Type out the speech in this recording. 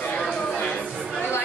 You like